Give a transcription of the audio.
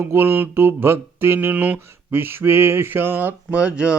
గొల్తు భక్తి నిను విశ్వేశాత్మజ.